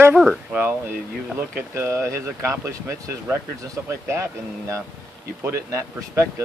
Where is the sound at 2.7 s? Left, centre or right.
Right.